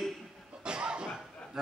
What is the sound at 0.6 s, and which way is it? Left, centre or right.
Cough, right.